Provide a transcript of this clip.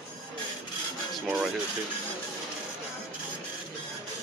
Some more right here too.